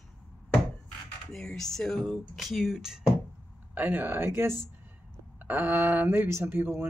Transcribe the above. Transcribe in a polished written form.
They're so cute. I know, I guess maybe some people